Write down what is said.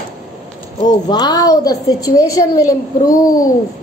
Oh wow, the situation will improve.